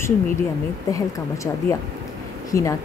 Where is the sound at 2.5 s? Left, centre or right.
Centre.